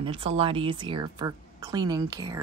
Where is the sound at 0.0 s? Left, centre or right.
Centre.